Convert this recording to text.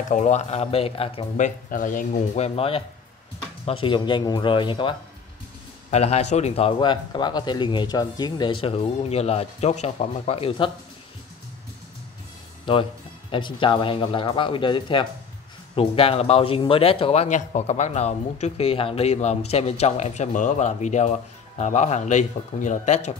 Cầu loa AB A cộng B, đây là dây nguồn của em nó nha. Nó sử dụng dây nguồn rời nha các bác. Hay là hai số điện thoại của em, các bác có thể liên hệ cho em Chiến để sở hữu cũng như là chốt sản phẩm mà các bác yêu thích. Rồi, em xin chào và hẹn gặp lại các bác video tiếp theo. Ruột gan là bao zin mới đét cho các bác nha. Còn các bác nào muốn trước khi hàng đi mà xem bên trong, em sẽ mở và làm video báo hàng đi và cũng như là test cho.